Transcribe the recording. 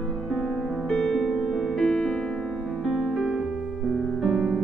(no speech)